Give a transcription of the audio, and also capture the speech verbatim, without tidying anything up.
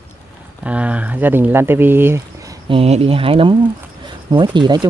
À, gia đình Lan ti vi đi hái nấm muối thì nói chung.